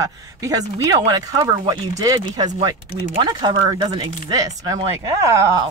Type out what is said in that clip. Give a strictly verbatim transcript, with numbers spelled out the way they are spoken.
Because we don't want to cover what you did because what we want to cover doesn't exist. And I'm like, oh.